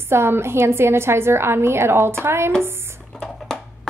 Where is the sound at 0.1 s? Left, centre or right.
Right.